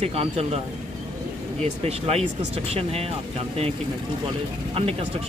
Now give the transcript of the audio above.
से काम चल रहा है। ये स्पेशलाइज कंस्ट्रक्शन है। आप जानते हैं कि मेडिकल कॉलेज अन्य कंस्ट्रक्शन।